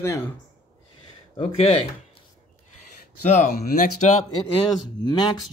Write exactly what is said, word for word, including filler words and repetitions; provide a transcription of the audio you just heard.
Now. Okay. So, next up, it is Max.